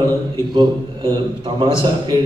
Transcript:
ഇപ്പോൾ തമാശ.